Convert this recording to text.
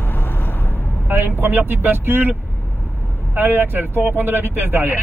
Allez, une première petite bascule. Allez Axel, faut reprendre de la vitesse derrière.